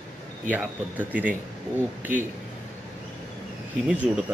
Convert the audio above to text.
या पद्धतीने OK ही मी जोडत.